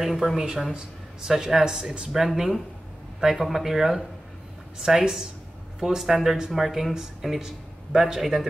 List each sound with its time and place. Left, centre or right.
0.0 s speech: centre